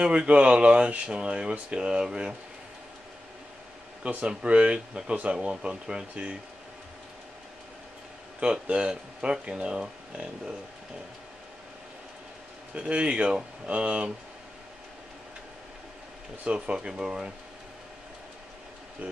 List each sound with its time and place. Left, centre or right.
0.0 s speech: right
4.0 s speech: right
8.4 s speech: right
12.7 s speech: right
16.4 s speech: right